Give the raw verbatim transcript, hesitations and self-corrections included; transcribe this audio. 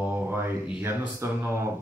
Ovaj, jednostavno,